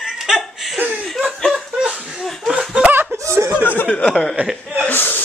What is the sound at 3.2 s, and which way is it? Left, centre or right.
Chuckle, right.